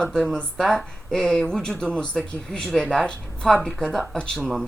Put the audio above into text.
Aldığımızda vücudumuzdaki hücreler fabrikada açılmamış.